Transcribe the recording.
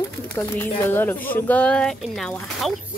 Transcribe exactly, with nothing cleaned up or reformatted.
Because we use a lot of sugar in our house.